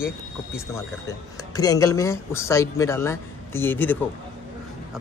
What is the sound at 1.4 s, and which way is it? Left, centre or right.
Speech, centre.